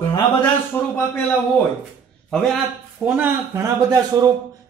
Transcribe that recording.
ઘણા બધા સ્વરૂપ આપેલા હોય. હવે આ કોના ઘણા બધા સ્વરૂપ?